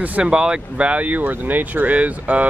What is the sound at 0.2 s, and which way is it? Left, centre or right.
Speech, centre.